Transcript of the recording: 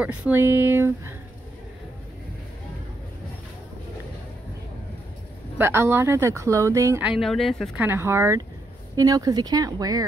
Short sleeve. But a lot of the clothing I notice is kind of hard, you know, because you can't wear.